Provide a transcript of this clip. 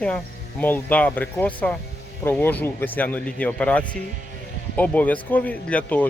Молода абрикоса, проводжу весняно-літні операції. Обов'язкові для того,